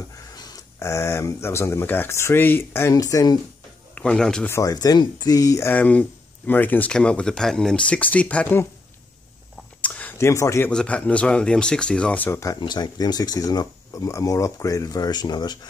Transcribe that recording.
That was on the Magach 3, and then went down to the 5. Then the Americans came up with the Patton M60 Patton. The M48 was a Patton as well. The M60 is also a Patton tank. The M60 is a more upgraded version of it.